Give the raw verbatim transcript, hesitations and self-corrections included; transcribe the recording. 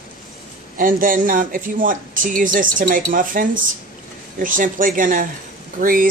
And then um, if you want to use this to make muffins, you're simply gonna grease.